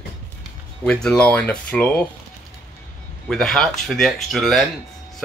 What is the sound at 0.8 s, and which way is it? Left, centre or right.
Speech, centre.